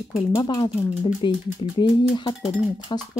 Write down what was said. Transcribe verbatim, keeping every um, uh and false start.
الكل مع بعضهم بالباهي بالباهي حتى لين تحصلوا.